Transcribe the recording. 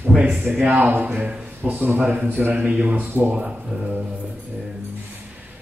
Queste che altre possono fare funzionare meglio una scuola.